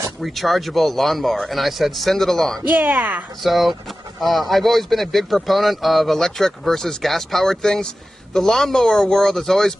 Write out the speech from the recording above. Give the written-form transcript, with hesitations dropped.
Rechargeable lawnmower, and I said, send it along. Yeah. So I've always been a big proponent of electric versus gas-powered things. The lawnmower world has always